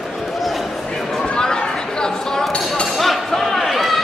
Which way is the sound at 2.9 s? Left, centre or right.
Centre.